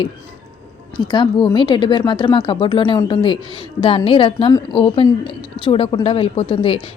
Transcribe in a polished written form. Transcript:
ఇక భూమి teddy bear మాత్రం ఆ కబోర్డ్లోనే ఉంటుంది. దాన్ని రత్నం ఓపెన్ చూడకుండా వెళ్ళిపోతుంది.